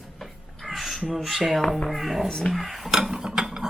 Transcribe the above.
Şunu şey almam lazım.